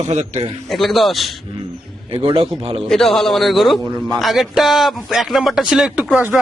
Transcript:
10,000 টাকা। 1,10,000। এই গরুটাও খুব ভালো গরু। এটাও ভালো মানের গরু। আগেরটা এক নাম্বারটা ছিল একটু ক্রস।